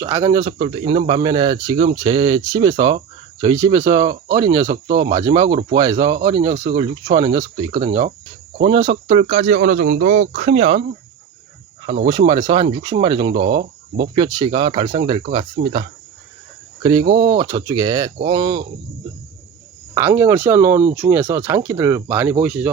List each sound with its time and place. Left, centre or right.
0.0 s speech: centre
4.9 s speech: right
5.1 s speech: centre
12.0 s speech: centre
19.9 s speech: centre